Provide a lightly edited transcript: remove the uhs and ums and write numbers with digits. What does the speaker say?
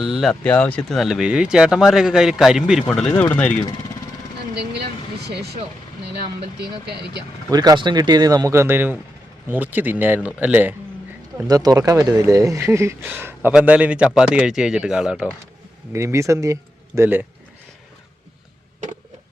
നല്ല അത്യാവശ്യത്തിന് നല്ല വെയിൽ. ഈ ചേട്ടന്മാരുടെയൊക്കെ കയ്യിൽ കരിമ്പിരിപ്പുണ്ടല്ലോ, ഇത് എവിടെ നിന്നായിരിക്കും? എന്തെങ്കിലും വിശേഷമോ എന്തെങ്കിലും അമ്പലത്തിൽ നിന്നൊക്കെ ആയിരിക്കാം. ഒരു കഷ്ണം കിട്ടിയത് നമുക്ക് എന്തെങ്കിലും മുറിച്ച് തിന്നായിരുന്നു അല്ലേ? എന്താ തുറക്കാൻ പറ്റുന്നില്ലേ? അപ്പം എന്തായാലും ഇനി ചപ്പാത്തി കഴിച്ച് കഴിച്ചിട്ട് കാണാം കേട്ടോ. ഗ്രീൻ പീസ് എന്തിയേ? ഇതല്ലേ?